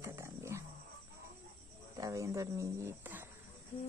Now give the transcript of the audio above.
Esta también. Está bien dormidita.